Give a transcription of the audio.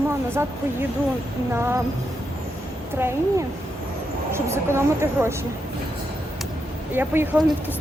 Думала, назад поїду на train і, щоб зекономити гроші. Я поїхала не в ту.